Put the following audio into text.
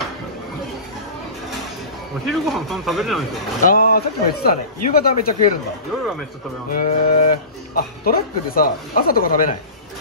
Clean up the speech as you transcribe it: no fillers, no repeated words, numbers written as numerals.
お昼ご飯そんな食べれないんですよ。ああ、さっきも言ってたね。夕方はめっちゃ食えるんだ。夜はめっちゃ食べます。へえ。あ、トラックでさ、朝とか食べない？